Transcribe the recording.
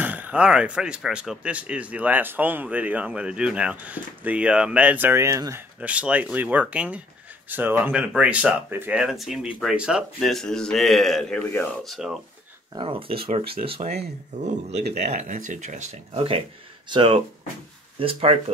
All right, Freddy's Periscope. This is the last home video I'm going to do now. The meds are in. They're slightly working. So I'm going to brace up. If you haven't seen me brace up, this is it. Here we go. So I don't know if this works this way. Ooh, look at that. That's interesting. Okay, so this part goes.